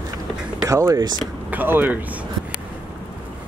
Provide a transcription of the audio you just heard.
Colors. Colors.